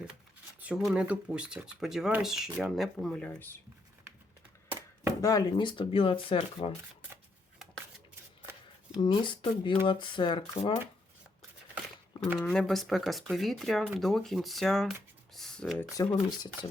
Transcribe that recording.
Цього не допустять. Сподіваюсь, що я не помиляюсь. Далі, місто Біла Церква. Місто Біла Церква. Небезпека з повітря до кінця цього місяця.